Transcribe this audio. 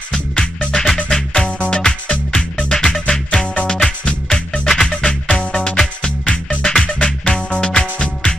(no speech)